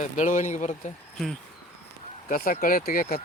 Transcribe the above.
ಬೆಳವಣಿಗೆ ಬರುತ್ತೆ. ಕಸ ಕಳೆ ತೆಗಿಯಕ್ಕೆ.